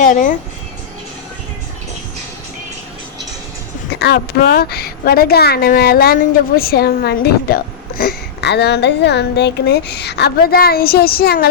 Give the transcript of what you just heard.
ആണ്. അപ്പോൾ ഇവിടെ ഗാനമേളാണ് എന്റെ പുരുഷന്മാന്റെ കേട്ടോ, അതുകൊണ്ട് സൗണ്ടേക്കണ്. അപ്പോൾ അതിന് ശേഷം ഞങ്ങൾ.